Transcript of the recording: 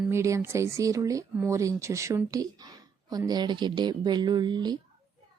Medium size ಈರುಳ್ಳಿ, 3 ಇಂಚು ಶುಂಠಿ, ಒಂದೆರಡು ಗೆಡ್ಡೆ ಬೆಳ್ಳುಳ್ಳಿ.